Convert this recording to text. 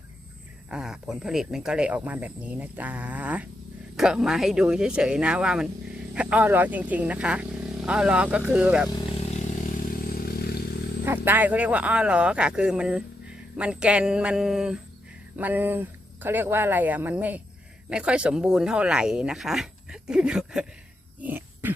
ผลผลิตมันก็เลยออกมาแบบนี้นะจ๊ะ ก็มาให้ดูเฉยๆนะว่ามัน อ้อล้อจริง ๆนะคะ อ้อล้อก็คือแบบ ภาคใต้เขาเรียกว่าอ้อล้อค่ะ คือมันแกนมันเขาเรียกว่าอะไรอ่ะ มันไม่ค่อยสมบูรณ์เท่าไหร่นะคะ นี่